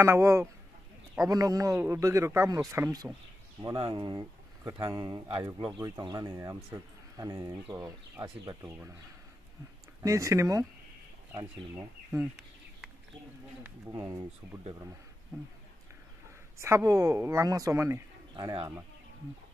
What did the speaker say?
Gana o obo nokno rwgwi rok tamo rok sana muchung? Bono ang kwthang ayuk logwi tongnani amswk ani wngko ashirbad tongo bono. Nini sinimung? Ani sinimung? Bumung Subudh Debbarma. Sabo langma chomani? Ani ama.